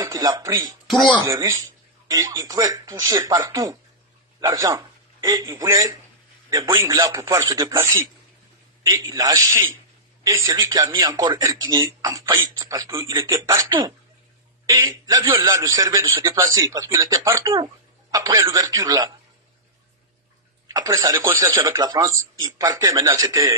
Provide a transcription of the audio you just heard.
Il a pris Trois. Les Russes et il pouvait toucher partout l'argent. Et il voulait des Boeing là pour pouvoir se déplacer. Et il a acheté. Et c'est lui qui a mis encore Air Guinée en faillite parce qu'il était partout. Et l'avion là le servait de se déplacer parce qu'il était partout. Après l'ouverture là, après sa réconciliation avec la France, il partait maintenant, c'était.